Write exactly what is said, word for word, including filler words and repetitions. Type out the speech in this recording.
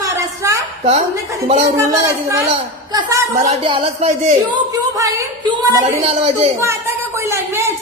महाराष्ट्र? का? तुमने खरीद के रखा तुम्हाला रूल नाही माहिती तुम्हाला? कसा rule? Marathi आलाच पाहिजे. क्यों क्यों भाई, क्यों? मराठी नाही आलं पाहिजे. तुमको आता क्या कोई लैंग्वेज?